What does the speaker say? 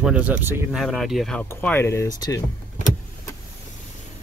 Windows up so you can have an idea of how quiet it is too.